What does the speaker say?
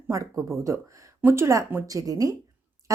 ಮಾಡ್ಕೋಬೋದು. ಮುಚ್ಚಳ ಮುಚ್ಚಿದ್ದೀನಿ.